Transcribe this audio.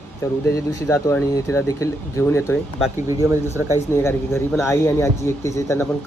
तर उद्याच्या दिवशी जातो आणि तिला देखील घेऊन येतोय. बाकी व्हिडिओमध्ये दुसरं काहीच नाही, कारण की घरी पण आई आणि आजी एकटीच आहे, त्यांना पण.